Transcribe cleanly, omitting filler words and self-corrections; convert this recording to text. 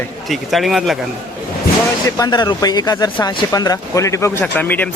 ठीक आहे, चाळीमधला कांदा. 1615 रुपये, 1615. क्वालिटी बघू शकता, मीडियम.